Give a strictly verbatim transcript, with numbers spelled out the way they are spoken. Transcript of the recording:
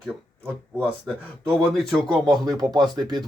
От, власне, то вони цілком могли попасти під.